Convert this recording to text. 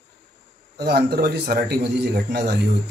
आता आंतरवाली सराटीमध्ये जी घटना झाली होती.